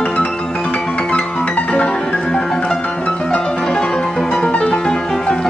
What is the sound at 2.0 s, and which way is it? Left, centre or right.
Music, left.